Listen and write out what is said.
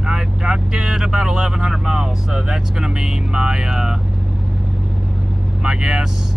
I did about 1,100 miles, so that's going to mean my gas.